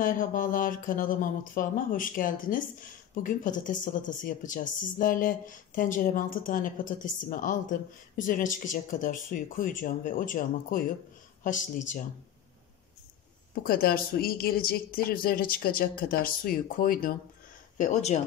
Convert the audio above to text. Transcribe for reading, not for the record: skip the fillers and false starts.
Merhabalar, kanalıma, mutfağıma hoş geldiniz. Bugün patates salatası yapacağız sizlerle. Tencereme 6 tane patatesimi aldım. Üzerine çıkacak kadar suyu koyacağım ve ocağıma koyup haşlayacağım. Bu kadar su iyi gelecektir. Üzerine çıkacak kadar suyu koydum ve ocağıma